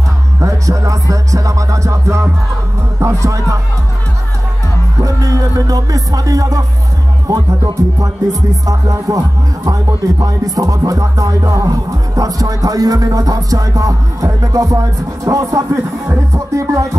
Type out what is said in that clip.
Excella, Specella, manager plan. Top striker. When me hear me no miss my Diego. Mount a ducky pan this act like what? My money buy this come up for that neither. Top striker, you hear me no top striker. Hey, make a vibes, don't stop it. Lift up the break.